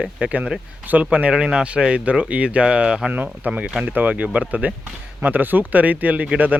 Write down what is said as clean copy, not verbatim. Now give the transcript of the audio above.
ಯಾಕೆಂದರೆ ಸ್ವಲ್ಪ ನೆರಳಿನ ಆಶ್ರಯ ಇದ್ದರೂ ಈ ಹಣ್ಣು ತಮಗೆ ಖಂಡಿತವಾಗಿಯೂ ಬರ್ತದೆ. ಮಾತ್ರ ಸೂಕ್ತ ರೀತಿಯಲ್ಲಿ ಗಿಡದ.